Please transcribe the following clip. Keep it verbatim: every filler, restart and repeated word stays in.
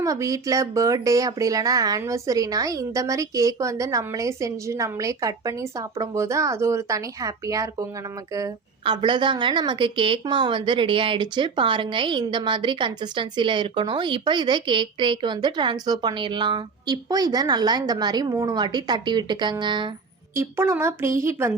நம்ம வீட்டில் பர்த்டே அப்படி இல்லைன்னா ஆனிவர்சரினா இந்த மாதிரி கேக் வந்து நம்மளே செஞ்சு நம்மளே கட் பண்ணி சாப்பிடும்போது அது ஒரு தனி ஹாப்பியாக இருக்குங்க நமக்கு. அவ்வளோதாங்க, நமக்கு கேக் மாவு வந்து ரெடி ஆயிடுச்சு. பாருங்கள், இந்த மாதிரி கன்சிஸ்டன்சியில் இருக்கணும். இப்போ இதை கேக் ட்ரேக்கு வந்து ட்ரான்ஸ்ஃபர் பண்ணிடலாம். இப்போ இதை நல்லா இந்த மாதிரி மூணு வாட்டி தட்டி விட்டுக்கங்க. இப்போ நம்ம ப்ரீஹீட் வந்து.